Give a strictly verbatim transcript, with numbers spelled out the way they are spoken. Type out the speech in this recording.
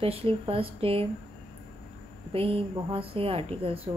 Specially first day पे ही बहुत से आर्टिकल।